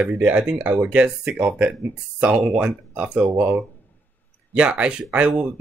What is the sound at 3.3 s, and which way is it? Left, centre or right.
Speech, right.